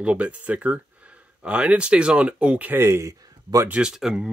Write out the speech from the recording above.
A little bit thicker. And it stays on okay, but just